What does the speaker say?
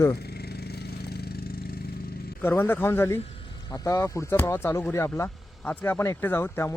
करवंद खाऊन झाली, आता पुढचा प्रवास चालू करूया आपला. आज काय आपण एकटेच आहोत, त्यामुळे.